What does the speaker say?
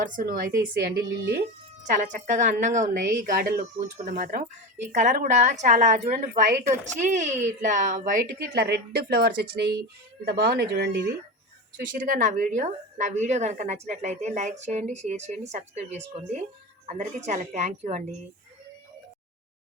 Flowers అయితే ఇస్తాయండి lily. చాలా చక్కగా అందంగా ఉన్నాయి ఈ గార్డెన్లో పూంచుకుంటే మాత్రం. ఈ కలర్ కూడా చాలా చూడండి, వైట్ వచ్చి ఇట్లా వైట్కి ఇట్లా రెడ్ ఫ్లవర్స్ వచ్చినాయి. ఇంత బాగున్నాయి చూడండి ఇవి. చూసిరుగా నా వీడియో. నా వీడియో కనుక నచ్చినట్లయితే లైక్ చేయండి, షేర్ చేయండి, సబ్స్క్రైబ్ చేసుకోండి. అందరికీ చాలా thank you అండి.